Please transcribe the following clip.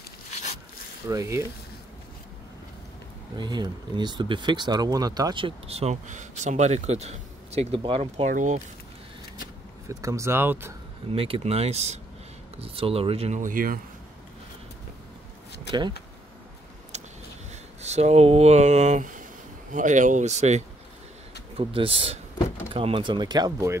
Right here. Right here. It needs to be fixed. I don't want to touch it, so somebody could take the bottom part off if it comes out and make it nice, because it's all original here. Okay. So I always say, put this comment on the Cowboy.